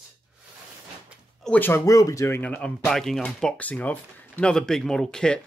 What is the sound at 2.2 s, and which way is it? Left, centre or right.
Speech, left.